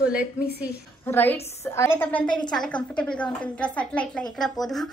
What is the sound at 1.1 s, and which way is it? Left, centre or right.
A woman's voice, centre.